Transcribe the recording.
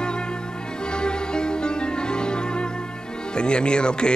Tenía miedo que